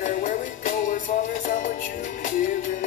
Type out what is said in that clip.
Where we go, as long as I'm with you. It really